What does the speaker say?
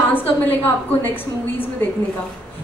Chance कब मिलेगा आपको नेक्स्ट मूवीज में देखने का?